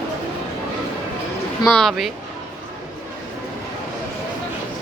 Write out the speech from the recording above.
Mavi.